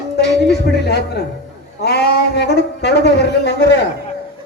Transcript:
ಒಂದ್ 5 ನಿಮಿಷ ಬಿಡ್ರಿ, ಹತ್ರ ಆ ಮಗನು ಕಡದ ಬರಲಿಲ್ಲ ಅಂದ್ರ.